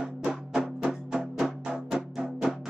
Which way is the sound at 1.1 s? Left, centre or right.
Centre.